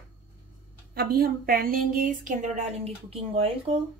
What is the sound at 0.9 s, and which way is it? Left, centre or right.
A woman's voice, right.